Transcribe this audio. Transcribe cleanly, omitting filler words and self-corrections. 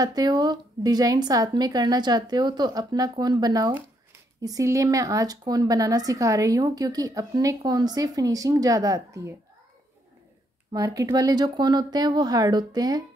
चाहते हो, डिजाइन साथ में करना चाहते हो तो अपना कोन बनाओ। इसीलिए मैं आज कोन बनाना सिखा रही हूँ, क्योंकि अपने कोन से फिनिशिंग ज़्यादा आती है। मार्केट वाले जो कोन होते हैं वो हार्ड होते हैं।